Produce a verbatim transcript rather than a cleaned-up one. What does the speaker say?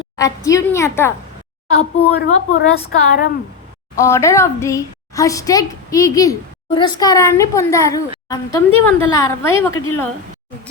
అత్యున్నత అపూర్వ పురస్కారం Order of the Hashtag Eagle పురస్కారాన్ని పొందారు. పంతొమ్మిది వందల అరవై ఒకటిలో.